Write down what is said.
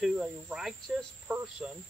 To a righteous person.